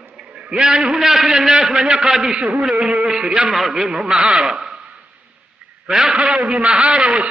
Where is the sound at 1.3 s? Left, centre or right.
Centre.